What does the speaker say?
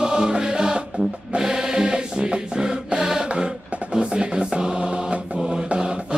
Florida, may she droop never. We'll sing a song for the